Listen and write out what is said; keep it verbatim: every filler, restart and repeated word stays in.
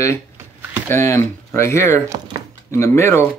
Okay, and right here in the middle.